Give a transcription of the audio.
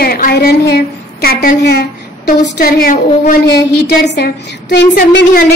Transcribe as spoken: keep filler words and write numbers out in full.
Iron है, cattle है, toaster है, ओवन है, हीटर्स हैं। तो इन सब में ध्यान।